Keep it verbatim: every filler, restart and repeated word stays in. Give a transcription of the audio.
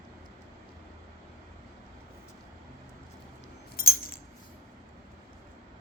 (no speech)